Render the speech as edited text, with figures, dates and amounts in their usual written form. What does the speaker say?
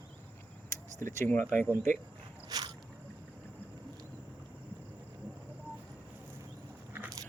Stretching muna tayo konti.